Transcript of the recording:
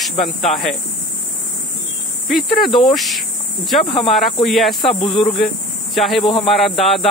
बनता है। पितृदोष जब हमारा कोई ऐसा बुजुर्ग, चाहे वो हमारा दादा।